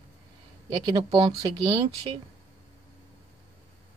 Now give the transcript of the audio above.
E aqui no ponto seguinte.